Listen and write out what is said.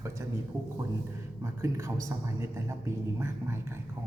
ก็จะมีผู้คนมาขึ้นเขาสวายในแต่ละปีนี่มากมายก่ายกอง